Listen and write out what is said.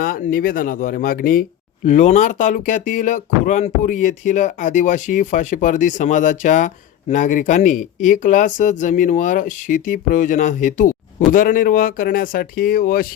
निवेदनाद्वारे मागणी. लोणार तालुक्यातील खुरानपूर येथील आदिवासी फाशीपारधी समाजाच्या नागरिकांनी 1 लाख जमीनवर शेती प्रयोजनाहेतू उदरनिर्वाह करण्यासाठी व.